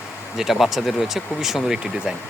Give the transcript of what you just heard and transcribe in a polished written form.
যেটা বাচ্চাদের রয়েছে, খুবই সুন্দর একটি ডিজাইন।